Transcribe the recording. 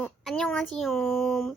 안녕하세요.